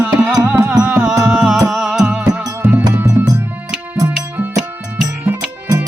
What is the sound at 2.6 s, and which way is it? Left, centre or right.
Music, right.